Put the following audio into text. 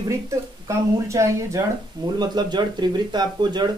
त्रिवृत्त का मूल चाहिए, जड़, मूल मतलब जड़, त्रिवृत्त आपको जड़।